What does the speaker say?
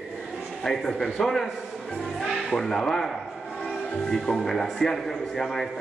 A estas personas con la vara y con el acial, creo que se llama esta.